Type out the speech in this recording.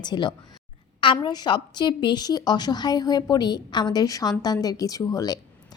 আমরা সবচেয়ে বেশি অসহায় হয়ে পড়ি আমাদের সন্তানদের কিছু হলে।